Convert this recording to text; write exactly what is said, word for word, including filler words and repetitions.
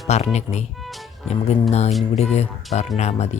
പറഞ്ഞേക്കണേ. നമുക്ക് ഇന്ന് അതിനും കൂടിയൊക്കെ പറഞ്ഞാൽ മതി.